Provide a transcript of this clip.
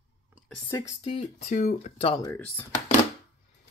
$62.